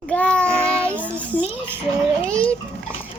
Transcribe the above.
Guys, it's me, Sheriff.